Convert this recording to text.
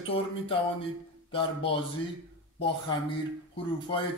چطور می توانید در بازی با خمیر حروف های.